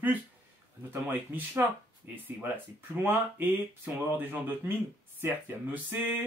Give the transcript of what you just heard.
Plus, notamment avec Michelin. Et c'est voilà, c'est plus loin. Et si on va voir des gens d'autres mines, certes, il y a Messé.